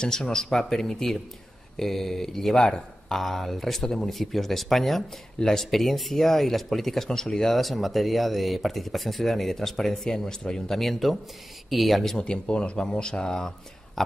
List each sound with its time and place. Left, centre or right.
0.0 s speech: centre
12.2 s speech: centre